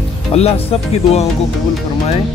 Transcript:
अल्लाह सबकी दुआओं को कबूल फरमाए।